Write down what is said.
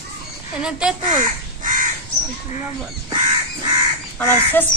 এনে তেঁতুল, লবণ। আমার শেষ।